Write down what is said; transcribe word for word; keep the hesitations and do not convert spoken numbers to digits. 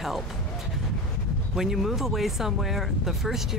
Help. When you move away somewhere, the first year